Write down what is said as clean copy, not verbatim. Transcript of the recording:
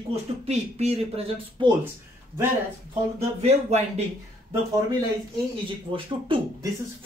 Equals to P. P represents poles. Whereas for the wave winding, the formula is A is equals to 2. This is